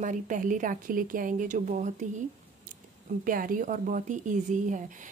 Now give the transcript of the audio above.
हमारी पहली राखी लेके आएंगे जो बहुत ही प्यारी और बहुत ही इजी है।